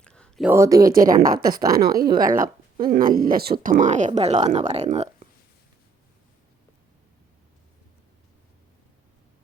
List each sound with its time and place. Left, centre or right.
0.0 s a sound: centre
0.5 s speech: centre
0.9 s a woman's voice: right